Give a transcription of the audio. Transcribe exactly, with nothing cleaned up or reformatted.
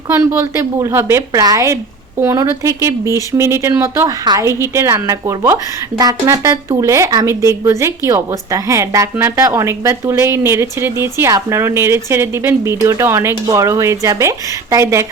ক্ষণ বলতে ভুল হবে, প্রায় পনেরো থেকে বিশ মিনিটের মতো হাই হিটে রান্না করব। ঢাকনাটা তুলে আমি দেখব যে কি অবস্থা। হ্যাঁ, ঢাকনাটা অনেকবার তুলেই নেড়ে ছেড়ে দিয়েছি, আপনারাও নেড়ে ছেড়ে দিবেন, ভিডিওটা অনেক বড় হয়ে যাবে, তাই দেখা।